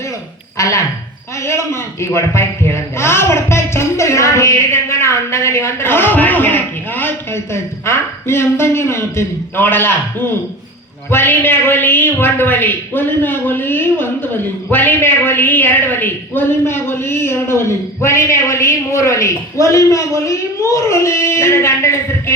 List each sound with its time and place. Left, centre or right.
0.5 s speech: left
1.4 s a man's voice: left
11.1 s a woman's voice: left